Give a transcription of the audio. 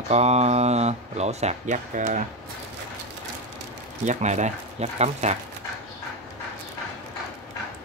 Có lỗ sạc jack này đây, jack cắm sạc.